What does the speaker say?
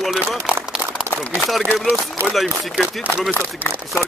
რომ ისარგებლოს ყველა იმ სიკეთით, რომელსაც იგი.